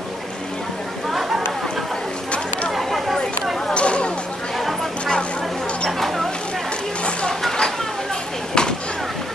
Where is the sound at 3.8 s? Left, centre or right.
Left.